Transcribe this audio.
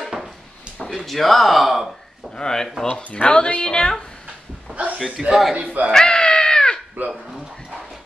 Good job. All right, well, you How old are you now? 55. 75. Blow.